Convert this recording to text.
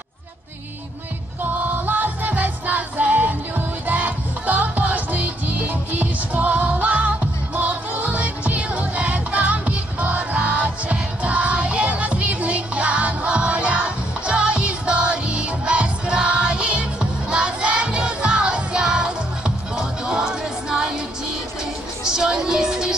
Святий Микола з небес на землю йде, то кожний дім і школа, мов вулик гуде, там дітвора чекає на срібних янголя, що із доріг без країв на землю загостять. Бо добре знають діти, що ні.